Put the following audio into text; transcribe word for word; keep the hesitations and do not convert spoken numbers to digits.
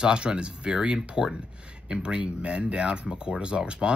Testosterone is very important in bringing men down from a cortisol response.